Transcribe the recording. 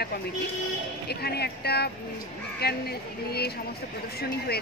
Committee. এখানে একটা বিজ্ঞান নিয়ে সমস্ত প্রদর্শনী হয়েছে।